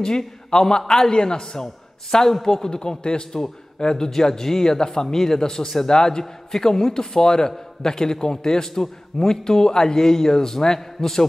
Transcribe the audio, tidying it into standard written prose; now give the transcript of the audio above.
A uma alienação. Sai um pouco do contexto do dia a dia, da família, da sociedade, ficam muito fora daquele contexto, muito alheias, né, no seu